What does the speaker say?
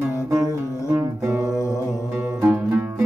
Adında.